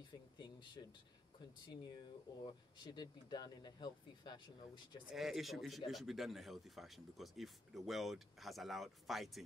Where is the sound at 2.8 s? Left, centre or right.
Centre.